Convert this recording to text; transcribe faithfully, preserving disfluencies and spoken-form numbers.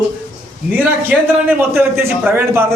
నీరా కేంద్రాన్ని మొత్తం ఎత్తేసి ప్రైవేట్ భారత.